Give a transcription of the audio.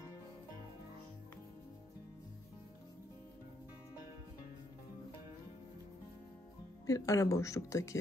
Bir ara boşluktaki